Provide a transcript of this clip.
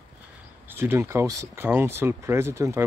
Student council president. I